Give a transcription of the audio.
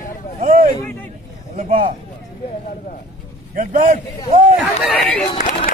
Get back.